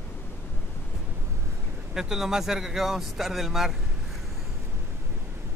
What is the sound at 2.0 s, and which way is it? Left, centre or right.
Speech, centre.